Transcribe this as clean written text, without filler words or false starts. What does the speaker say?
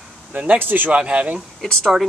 The next issue I'm having, it's starting